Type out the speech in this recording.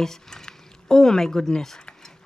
Oh my goodness.